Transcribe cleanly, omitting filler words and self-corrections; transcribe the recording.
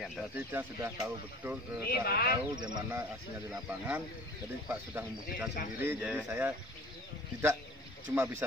Berarti kita sudah tahu betul, sudah tahu gimana hasilnya di lapangan. Jadi Pak sudah membuktikan sendiri. Jadi saya tidak cuma bisa.